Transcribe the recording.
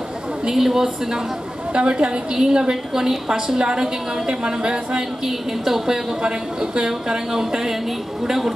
నీళ్లు పోస్తున్నాం. కాబట్టి అవి క్లీన్గా పెట్టుకొని పశువులు ఆరోగ్యంగా ఉంటే మనం వ్యవసాయానికి ఎంతో ఉపయోగకరంగా ఉంటాయని కూడా.